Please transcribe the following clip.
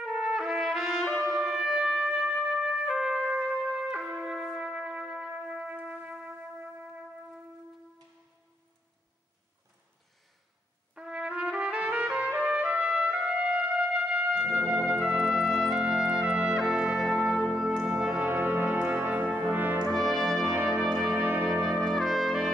(no speech)